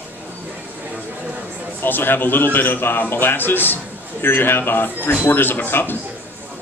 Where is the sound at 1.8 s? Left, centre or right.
Left.